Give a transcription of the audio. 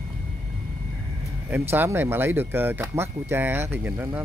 Em xám này mà lấy được cặp mắt của cha thì nhìn nó.